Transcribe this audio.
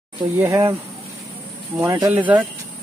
तो ये है मॉनिटर लिजर्ड।